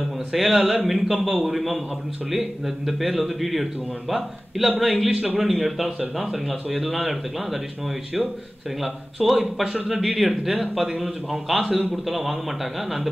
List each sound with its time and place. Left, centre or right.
0.3 s a man's voice: centre
5.1 s a man's voice: right
5.4 s a man's voice: centre
8.8 s a man's voice: centre